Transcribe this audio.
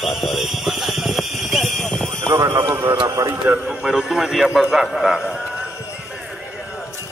Ed ora è la volta della pariglia numero 2 di Abbasanta.